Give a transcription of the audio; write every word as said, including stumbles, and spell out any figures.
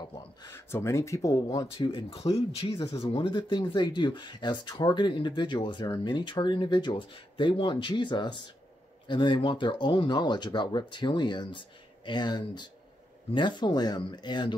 So many people want to include Jesus as one of the things they do as targeted individuals. There are many targeted individuals. They want Jesus, and then they want their own knowledge about reptilians and Nephilim and